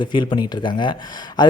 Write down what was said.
Feel பண்ணிக்கிட்டு இருக்காங்க. அது.